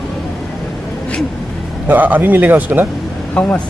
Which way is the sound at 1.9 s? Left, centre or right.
Right.